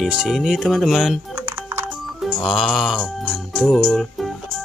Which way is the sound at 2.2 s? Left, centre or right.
Centre.